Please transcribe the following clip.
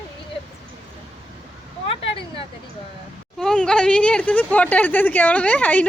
Photo எடுங்கண்ணா தெரியுமா? உங்களை video எடுத்தது போட்டோ எடுத்ததுக்கு எவ்வளவு? 500.